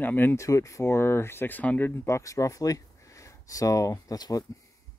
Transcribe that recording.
I'm into it for 600 bucks roughly. So that's what.